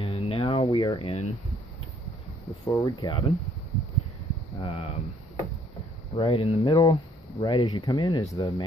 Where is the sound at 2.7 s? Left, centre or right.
Centre.